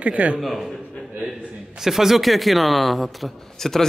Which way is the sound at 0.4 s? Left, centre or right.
Centre.